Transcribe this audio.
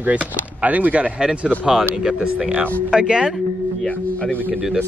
Grace, I think we got to head into the pond and get this thing out. Again? Yeah, I think we can do this.